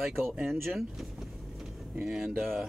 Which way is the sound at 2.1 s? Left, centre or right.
Centre.